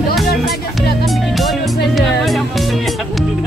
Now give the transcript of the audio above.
Dodol saja sudah, kan bikin dodol saja.